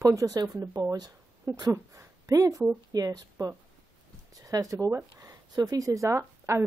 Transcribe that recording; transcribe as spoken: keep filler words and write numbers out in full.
Punch yourself in the balls. Painful, yes, but just has to go with. So if he says that, I would.